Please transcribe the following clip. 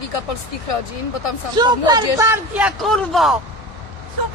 Liga Polskich Rodzin, bo tam są Super młodzież. Partia, kurwo!